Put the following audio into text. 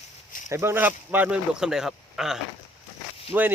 ให้เบิ่งนะครับว่าหน่วยมันดกส่ำใดครับ หน่วย